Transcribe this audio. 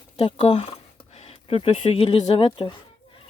Така. Тут ось у Єлізавету.